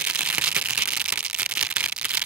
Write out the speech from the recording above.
(no speech)